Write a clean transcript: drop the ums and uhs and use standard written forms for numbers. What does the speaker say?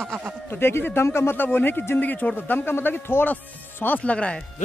तो देखिए दम का मतलब वो नहीं कि जिंदगी छोड़ दो, दम का मतलब कि थोड़ा सांस लग रहा है।